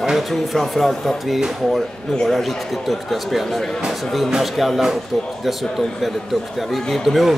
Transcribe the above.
Ja, jag tror framförallt att vi har några riktigt duktiga spelare. Alltså vinnarskallar och dessutom väldigt duktiga. De är unga.